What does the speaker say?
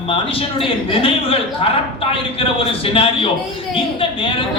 மனுஷனுடைய நினைவுகள் கரப்டா இருக்கிற ஒரு சினாரியோ. இந்த நேரத்தில்.